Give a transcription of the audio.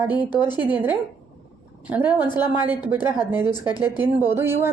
ಮಾಡಿ ತೋರಿಸಿದ್ದೀನಿ ರೀ. ಅಂದರೆ ಒಂದು ಸಲ ಮಾಡಿಟ್ಬಿಟ್ರೆ 15 ದಿವ್ಸಗಟ್ಟಲೆ ತಿನ್ಬೋದು. ಇವು.